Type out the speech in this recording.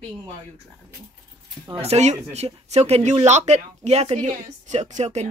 While you're driving. So can you lock it? Yeah, can you It is. So can.